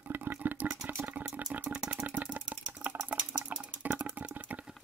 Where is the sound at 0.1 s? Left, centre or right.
Right.